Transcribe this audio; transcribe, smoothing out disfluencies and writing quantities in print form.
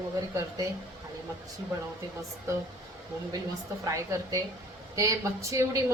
वगैरे करते आणि मच्छी बनवते मस्त, बोंबील मस्त फ्राय करते. ते मच्छी एवढी.